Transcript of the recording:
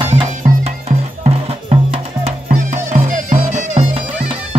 (no speech)